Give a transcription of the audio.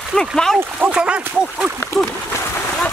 នេះមកអូជួយមកអូ។